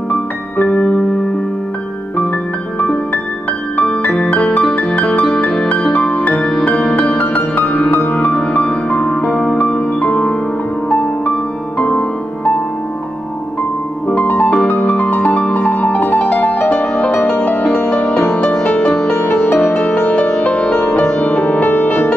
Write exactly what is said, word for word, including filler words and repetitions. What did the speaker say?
(no speech)